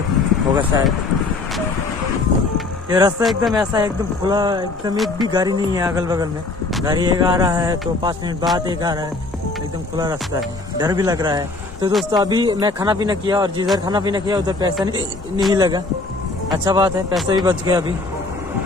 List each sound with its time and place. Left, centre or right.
0.6 s speech: centre
2.5 s speech: centre
10.8 s speech: centre